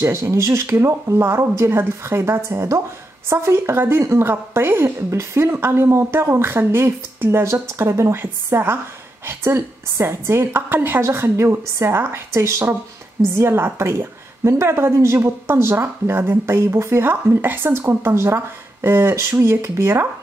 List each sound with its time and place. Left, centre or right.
0.0 s a woman's voice: right